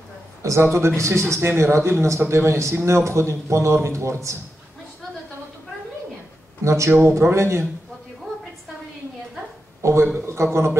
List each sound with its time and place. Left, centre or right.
0.4 s speech: right
6.6 s speech: right
9.8 s a sound: right
10.1 s speech: right